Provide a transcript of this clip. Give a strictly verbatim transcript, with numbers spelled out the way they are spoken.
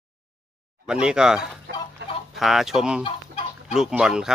วันนี้ก็ พาชม ลูกหม่อนครับ